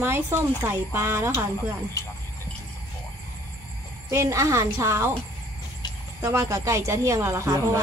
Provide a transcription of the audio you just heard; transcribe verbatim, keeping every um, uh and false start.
ไม้ส้มใส่ปลาเนาะค่ะเพื่อน เป็นอาหารเช้า แต่ว่าก็ใกล้จะเที่ยงแล้วล่ะค่ะเพราะว่า